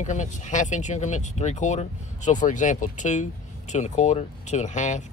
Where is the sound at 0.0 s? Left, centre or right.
Left.